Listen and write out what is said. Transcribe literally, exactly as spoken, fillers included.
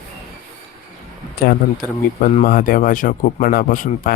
त्यानंतर मी पण महादेवाच्या खूप मनापासून पाया.